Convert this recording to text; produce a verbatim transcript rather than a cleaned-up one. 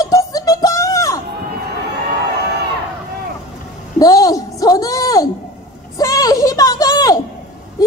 않겠습니까? 네, 저는 새 희망을.